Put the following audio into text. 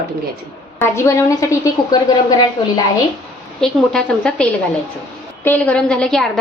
वाटून घ्यायचं. भाजी बनवण्यासाठी इथे कुकर गरम करायला ठेवलेला आहे. एक मोठा चमचा तेल घालायचं. तेल गरम झालं की अर्धा